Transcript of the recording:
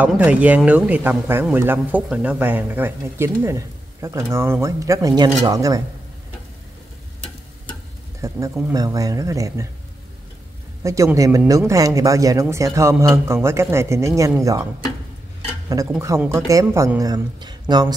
Tổng thời gian nướng thì tầm khoảng 15 phút là nó vàng rồi các bạn, nó chín rồi nè, rất là ngon luôn á, rất là nhanh gọn các bạn. Thịt nó cũng màu vàng rất là đẹp nè. Nói chung thì mình nướng than thì bao giờ nó cũng sẽ thơm hơn, còn với cách này thì nó nhanh gọn mà nó cũng không có kém phần ngon.